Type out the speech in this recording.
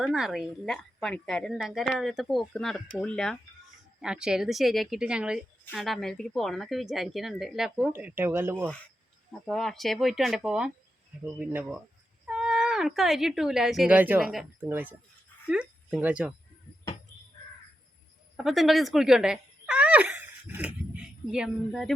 എന്നറിയില്ല. പണിക്കാരുണ്ടെങ്കിൽ രാവിലത്തെ പോക്ക് നടക്കൂല. അക്ഷയർ ഇത് ശരിയാക്കിയിട്ട് ഞങ്ങൾ അവിടെ അമ്മേലേക്ക് പോകണമെന്നൊക്കെ വിചാരിക്കുന്നുണ്ട് അല്ലേ? അപ്പോൾ 8:15 പോവാ. അപ്പോൾ അക്ഷയ പോയിട്ട് വേണ്ടേ പോവാൻ? അപ്പൊ പിന്നെ പോവാ. ആ, അനക്ക് അരി കിട്ടൂല അത് തിങ്കളാഴ്ച പോവാ. ശരിയാക്കിയില്ലെങ്കിൽ. തിങ്കളാഴ്ച. ഉം? തിങ്കളാഴ്ച. അപ്പൊ തിങ്കളാഴ്ച സ്കൂളിലേക്ക് വേണ്ടേ? എന്താ?